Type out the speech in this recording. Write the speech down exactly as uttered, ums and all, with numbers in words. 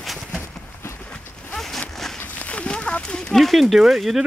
Can you help me, Daddy? You can do it. You did.